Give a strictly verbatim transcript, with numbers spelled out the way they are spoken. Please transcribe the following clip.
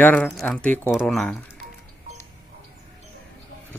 Biar anti corona.